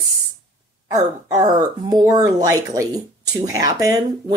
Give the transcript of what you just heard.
are more likely to happen.